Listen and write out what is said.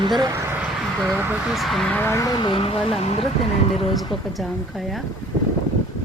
అందరూ డయాబెటీస్ ఉన్నవాళ్ళు లేని వాళ్ళు అందరూ తినండి రోజుకొక జామకాయ.